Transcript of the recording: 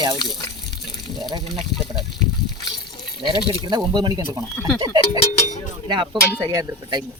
ஆகுது. விறகுன்னா சுத்தப்படாது. விறகு அடிக்கிறதா 9 மணிக்கு வந்துருக்கணும். இல்லை, அப்போ வந்து சரியாக இருந்திருக்கும் டைம்.